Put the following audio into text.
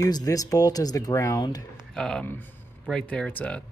Use this bolt as the ground. Right there, it's a